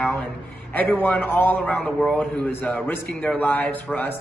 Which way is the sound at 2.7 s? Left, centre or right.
Left.